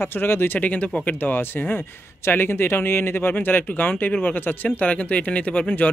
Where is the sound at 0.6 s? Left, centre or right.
Left.